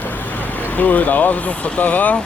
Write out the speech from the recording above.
그리고 여기 나와서 좀 걷다가.